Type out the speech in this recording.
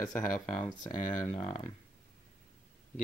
It's a half ounce, and.